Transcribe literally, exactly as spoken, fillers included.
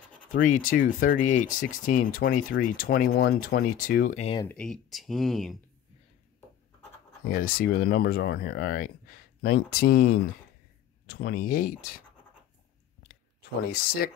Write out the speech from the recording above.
three, two, thirty-eight, sixteen, twenty-three, twenty-one, twenty-two, and eighteen. I gotta see where the numbers are in here. All right. nineteen, twenty-eight, twenty-six.